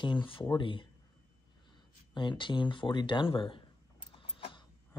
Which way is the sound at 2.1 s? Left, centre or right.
Centre.